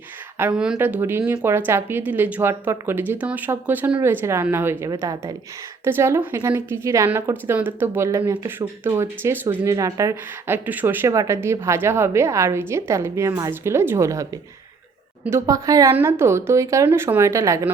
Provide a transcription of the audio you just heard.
আর উনুনটা ধরিয়ে নিয়ে কড়া চাপিয়ে দিলে ঝটপট করে, যেহেতু আমার সব গোছানো রয়েছে, রান্না হয়ে যাবে তাড়াতাড়ি। তো চলো এখানে কী কী রান্না করছি তোমাদের তো বললামই, একটা শুক্তো হচ্ছে, সজনে ডাঁটার একটু সর্ষে বাটা দিয়ে ভাজা হবে, আর ওই যে তেলাপিয়া মাছগুলো ঝোল হবে। দুপাখায় রান্না তো ওই কারণে সময়টা লাগে না।